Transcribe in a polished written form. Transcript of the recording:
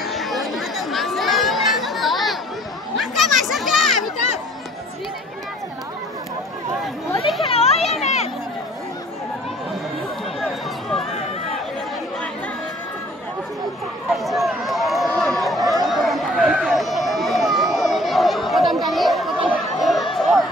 वाक्क भइसक्यो हामी त। भोलि खेला हो यो म्याच।